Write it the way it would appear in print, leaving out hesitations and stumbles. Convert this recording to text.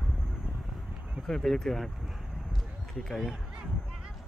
บ่เคยไปจักเทื่อครับ ขี่ไกลนะ